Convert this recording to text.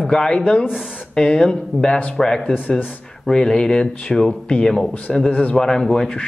Guidance and best practices related to PMOs. And this is what I'm going to